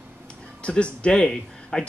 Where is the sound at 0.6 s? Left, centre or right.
Left.